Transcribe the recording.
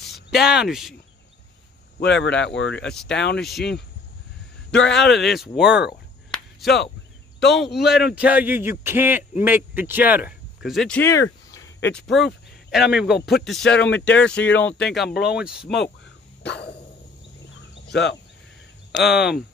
Astonishing. Whatever that word is. Astonishing. They're out of this world. So, don't let them tell you you can't make the cheddar, because it's here. It's proof. And I'm even going to put the settlement there so you don't think I'm blowing smoke. So,